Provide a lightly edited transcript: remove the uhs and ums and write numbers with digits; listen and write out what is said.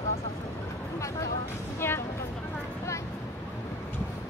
Yeah.